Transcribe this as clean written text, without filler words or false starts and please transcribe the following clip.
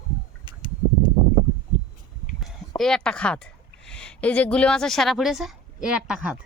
এই একটা খাদ, এই যে গুলে মাছের সেরা পড়েছে, এই একটা খাদ।